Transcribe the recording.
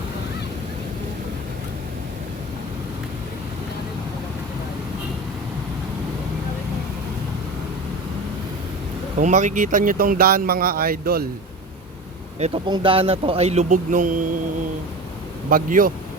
Kung makikita nyo tong daan mga idol, ito pong daan na to ay lubog nung bagyo.